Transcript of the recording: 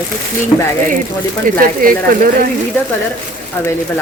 Sling bag आहे, ह्याच्यामध्ये पण ब्लॅक याच्यात एक कलर कलर आहे आणि विविध कलर अवेलेबल.